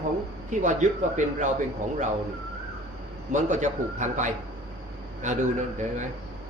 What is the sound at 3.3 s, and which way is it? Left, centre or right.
A man's voice, right.